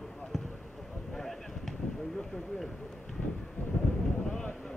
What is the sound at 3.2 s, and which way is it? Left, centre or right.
Vehicle, left.